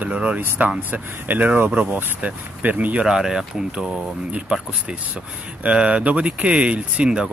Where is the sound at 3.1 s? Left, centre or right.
Centre.